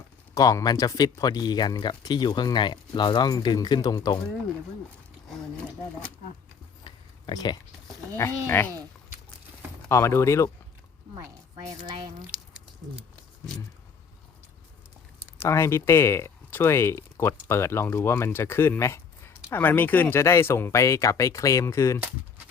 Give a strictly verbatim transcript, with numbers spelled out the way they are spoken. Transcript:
กล่องมันจะฟิตพอดีกันกับที่อยู่ข้างใน เราต้องดึงขึ้นตรง เพิ่งอย่าเพิ่งเออนี่ได้แล้วอ่ะ ๆ โอเค อ่ะไหน ออกมาดูดิลูก ใหม่ไฟแรง ต้องให้พี่เต้ช่วยกดเปิดลองดูว่ามันจะขึ้นไหม ถ้ามันไม่ขึ้นจะได้ส่งไปกลับไปเคลมคืน